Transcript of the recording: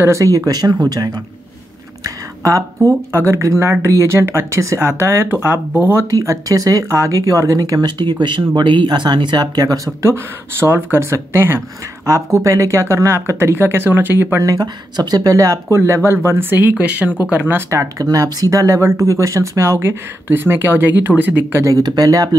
तरह से ये क्वेश्चन हो जाएगा। आपको अगर ग्रिग्नार्ड रिएजेंट अच्छे से आता है तो आप बहुत ही अच्छे से आगे के ऑर्गेनिक केमिस्ट्री के क्वेश्चन बड़े ही आसानी से आप क्या कर सकते हो, सॉल्व कर सकते हैं। आपको पहले क्या करना है, आपका तरीका कैसे होना चाहिए पढ़ने का, सबसे पहले आपको लेवल 1 से ही क्वेश्चन को करना स्टार्ट करना है। आप सीधा लेवल 2 के क्वेश्चंस में आओगे तो इसमें क्या हो जाएगी, थोड़ी सी दिक्कत जाएगी। तो पहले आप